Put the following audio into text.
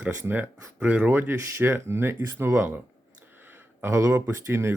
Красне в природі ще не існувало, а голова постійної